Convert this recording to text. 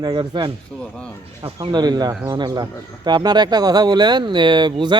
করছেন? আলহামদুলিল্লাহ, সুবহানাল্লাহ। তো আপনারা একটা কথা বলেন, বুঝাই।